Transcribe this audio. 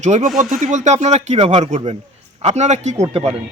জৈব পদ্ধতি বলতে আপনারা কি ব্যবহার করবেন, আপনারা কি করতে পারেন?